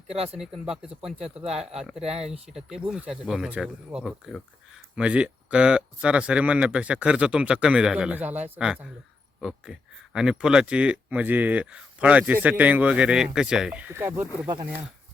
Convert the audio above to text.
रासायनिक आणि बाकीचं 75 ते 80% भूमी चार्जर भूमी charger. Okay okay म्हणजे सरासरी म्हणण्यापेक्षा खर्च तुमचा कमी झालेला आहे. झालाय, सगळं चांगलं. ओके, आणि फुलाची म्हणजे फळाची सेटिंग वगैरे कशी आहे? ते काय भरपूर बघा ना.